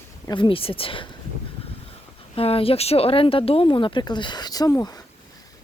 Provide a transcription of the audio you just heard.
В місяць. Якщо оренда дому, наприклад, в цьому.